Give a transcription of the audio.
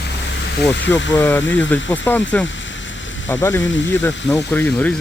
От, щоб не їздити по станціям, а далі він їде на Україну. Різні.